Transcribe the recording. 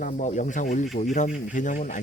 뭐 영상 올리고 이런 개념은 아니.